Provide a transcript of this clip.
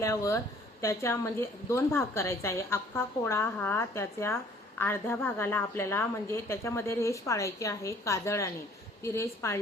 त्याच्या म्हणजे दोन भाग करायचा आहे. अख्खा कोळा हा त्याच्या अर्ध्या भागाला आपल्याला म्हणजे त्याच्यामध्ये रेष पाडायची आहे काजळाने. ती रेष.